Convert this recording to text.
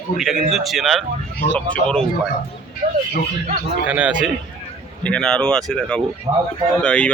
এটা কিন্তু চেনার সবচেয়ে বড় উপায়। এখানে আছে, এখানে আরও আছে, দেখাবো। তা এই।